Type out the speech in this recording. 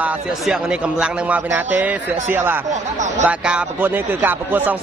សៀកសៀកនេះកម្លាំងនឹងមកពីណាទេសៀកសៀកបាទ។ បាទ ការប្រកួតនេះគឺការប្រកួតសង